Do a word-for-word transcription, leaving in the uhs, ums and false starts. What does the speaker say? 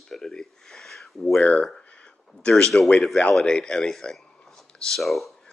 Stupidity, where there's no way to validate anything. So.